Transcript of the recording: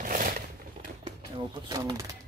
And we'll put some